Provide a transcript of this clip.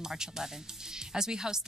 March 11th as we host.